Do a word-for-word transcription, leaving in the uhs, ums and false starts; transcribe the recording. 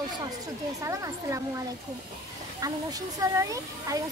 সশ্রদ্ধ সালাম, আসসালামু আলাইকুম। আমি নসীন সরোয়ারি।